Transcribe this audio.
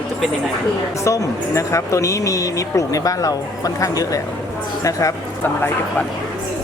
จะเป็นยังไง ส้มนะครับ ตัวนี้มีปลูกในบ้านเราค่อนข้างเยอะแล้วนะครับ Sunrise F1